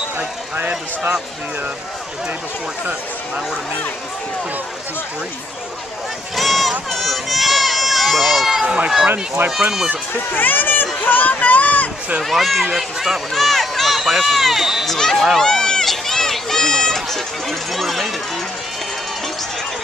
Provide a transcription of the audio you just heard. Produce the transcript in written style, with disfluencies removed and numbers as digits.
I had to stop the day before cuts, and I would have made it to Z3. So, but my friend was a pitcher, and he said, "Why'd you have to stop?" I go, "My classes wouldn't really allow it." I said, "You would have made it, dude."